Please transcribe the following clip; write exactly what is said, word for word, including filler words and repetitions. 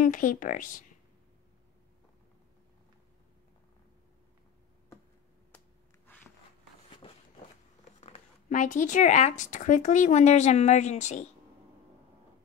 Papers. My teacher acts quickly when there's an emergency.